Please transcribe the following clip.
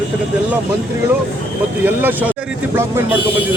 ಇರ್ತಕ್ಕಂಥ ಎಲ್ಲ ಮಂತ್ರಿಗಳು ಮತ್ತು ಎಲ್ಲ ಶಾಸಕ ರೀತಿ ಬ್ಲಾಕ್ ಮೇಲ್ ಮಾಡ್ಕೊಂಡ್ ಬಂದಿದ್ದಾರೆ.